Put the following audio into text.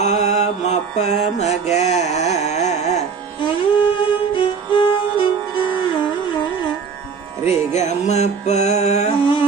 ம ப ம க ரி க ம ப.